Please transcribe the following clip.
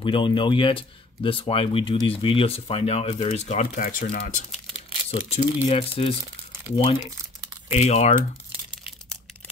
We don't know yet. That's why we do these videos, to find out if there is God packs or not. So 2 EXs, 1 AR.